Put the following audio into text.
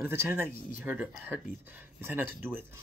And the chance that he heard her heartbeat, he decided not to do it.